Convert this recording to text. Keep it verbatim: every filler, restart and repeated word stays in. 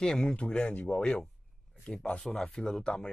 Quem é muito grande igual eu, quem passou na fila do tamanho.